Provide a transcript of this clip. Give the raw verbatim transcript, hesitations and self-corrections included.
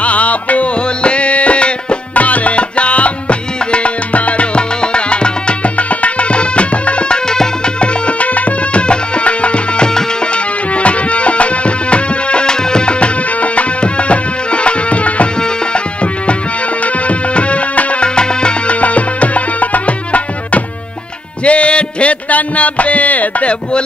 बोले मारे जाम्बी रे मरोरा। जेठ तन वेद।